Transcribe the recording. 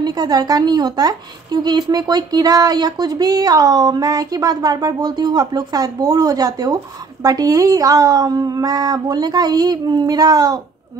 का दरकार नहीं होता है, क्योंकि इसमें कोई कीड़ा या कुछ भी, मैं एक ही बात बार बार बोलती हूँ, आप लोग शायद बोर हो जाते हो, बट यही मैं बोलने का यही मेरा।